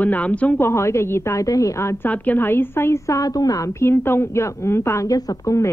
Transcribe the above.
南中國海嘅熱帶低氣壓集結喺西沙東南偏東約510公里。